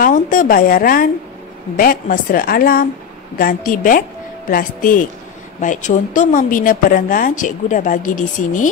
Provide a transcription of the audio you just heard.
Kaunter bayaran, beg mesra alam, ganti beg plastik. Baik, contoh membina perenggan cikgu dah bagi di sini.